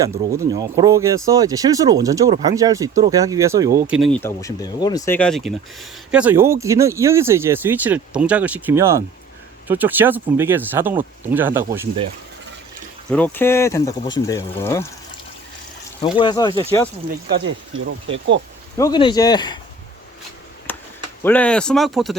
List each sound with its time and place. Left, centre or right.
0.0 s speech: centre
13.1 s speech: centre
16.1 s speech: centre
16.5 s speech: right
17.2 s speech: right
18.8 s speech: centre
20.7 s a sound: centre
21.2 s speech: centre